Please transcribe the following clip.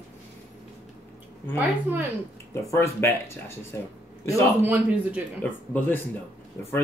First one. The first batch, I should say. It was one piece of chicken. But listen though, the first.